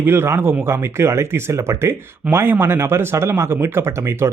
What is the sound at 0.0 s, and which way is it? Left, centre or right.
Speech, right.